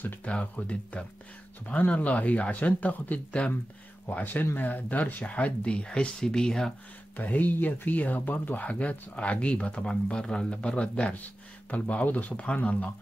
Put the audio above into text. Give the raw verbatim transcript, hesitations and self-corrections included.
بتاخد الدم. سبحان الله، هي عشان تاخد الدم وعشان ما يقدرش حد يحس بيها، فهي فيها برضو حاجات عجيبة طبعا بره بره الدرس. فالبعوضة سبحان الله.